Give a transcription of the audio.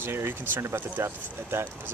Are you concerned about the depth at that position?